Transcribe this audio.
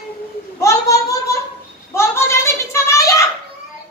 बोल बोल बोल बोल बोल बोल जल्दी, पीछे ना आइए।